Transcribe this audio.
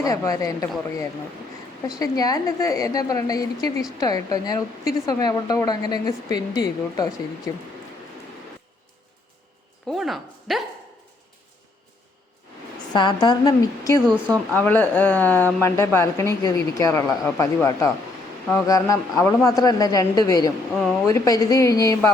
പാര എന്റെ പുറകെയായിരുന്നു. പക്ഷെ ഞാനത് എന്നാ പറയണേ, എനിക്കത് ഇഷ്ടമായിട്ടോ. ഞാൻ ഒത്തിരി സമയം അവളുടെ കൂടെ അങ്ങനെ അങ്ങ് സ്പെൻഡ് ചെയ്തു കേട്ടോ ശരിക്കും. പോണോ? സാധാരണ മിക്ക ദിവസവും അവൾ മണ്ടേ ബാൽക്കണി കയറി ഇരിക്കാറുള്ള പതിവാട്ടോ. കാരണം അവൾ മാത്രമല്ല, രണ്ടുപേരും ഒരു പരിധി കഴിഞ്ഞ് കഴിയുമ്പോൾ.